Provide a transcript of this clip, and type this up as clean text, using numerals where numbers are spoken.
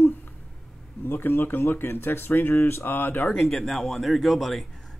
Looking, looking, looking. Texas Rangers, Dargan getting that one. There you go, buddy.